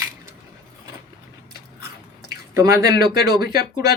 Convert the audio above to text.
তোমাদের লোকের অভিশাপ কুড়া।